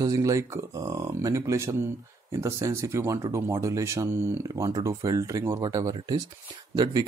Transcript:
Like manipulation in the sense, if you want to do modulation, you want to do filtering or whatever it is, that we